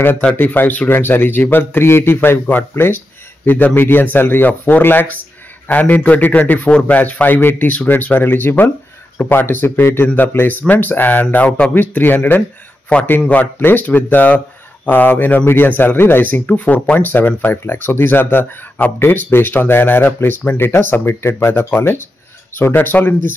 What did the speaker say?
335 students eligible, 385 got placed with the median salary of 4 lakhs. And in 2024 batch, 580 students were eligible to participate in the placements, and out of which 314 got placed with the median salary rising to 4.75 lakhs. So these are the updates based on the NIRF placement data submitted by the college. So that's all in this.